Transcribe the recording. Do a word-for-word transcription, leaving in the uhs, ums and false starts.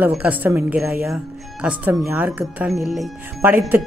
கஷ்டம் என்கிறாயா? கஷ்டம் யாருக்குத்தான் இல்லை. படைத்து.